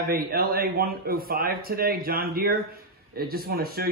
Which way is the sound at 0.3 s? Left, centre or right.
Right.